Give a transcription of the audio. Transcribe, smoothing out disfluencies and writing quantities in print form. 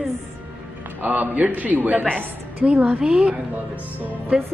Your tree wins. The best. Do we love it? I love it so much. This